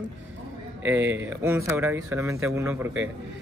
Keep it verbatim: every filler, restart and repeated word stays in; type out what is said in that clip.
Eh, un Sauravis, solamente uno porque.